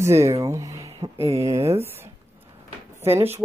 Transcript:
Do is finish.